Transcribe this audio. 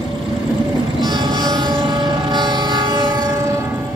(no speech)